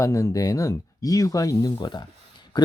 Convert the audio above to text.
받는 데에는 이유가 있는 거다.